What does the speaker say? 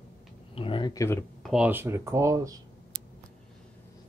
All right, give it a pause for the cause.